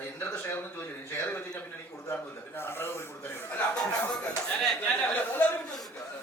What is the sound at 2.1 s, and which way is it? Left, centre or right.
Speech, left.